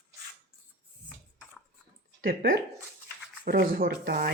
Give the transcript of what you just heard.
Тепер розгортаємо.